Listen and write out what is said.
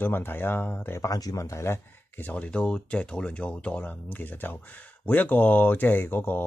隊問題啊，定係班主問題咧？其實我哋都即係討論咗好多啦。咁其實就每一個即係嗰個。